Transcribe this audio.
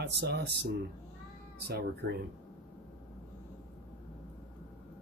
Hot sauce and sour cream.